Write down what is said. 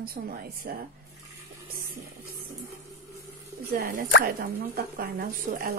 Sonra isə üzərinə çaydandan qapqaynar su əlavə.